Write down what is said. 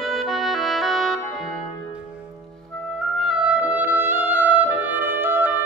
(no speech)